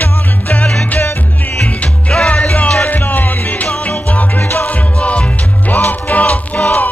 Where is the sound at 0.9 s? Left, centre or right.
Left.